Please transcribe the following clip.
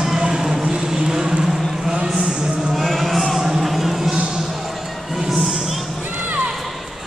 Gauthier Guillaume, France, Greece.